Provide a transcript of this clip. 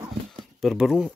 Тепер беру.